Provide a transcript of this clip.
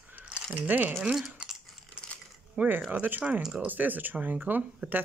And then, where are the triangles? There's a triangle, but